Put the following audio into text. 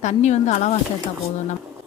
தண்ணி வந்து அளவாக சேர்த்தா போதும்.